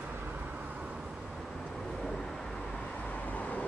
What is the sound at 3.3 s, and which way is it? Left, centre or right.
Vehicle, left.